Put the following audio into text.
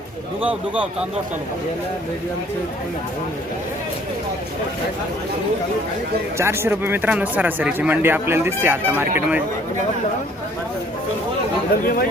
दुगाव, दुगाव, चांदवड तालुका. 400 रुपये मित्रांनो सरासरीची मंडी आपल्याला दिसते आता मार्केटमध्ये.